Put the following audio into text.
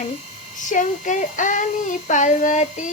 Shankar आणि पार्वती.